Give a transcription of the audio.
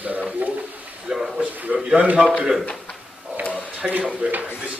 된다라고 주장을 하고 싶고요. 이런 사업들은 차기 정부에 반드시.